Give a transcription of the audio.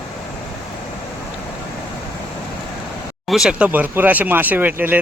बघू शकता, भरपूर असे मासे भेटलेले.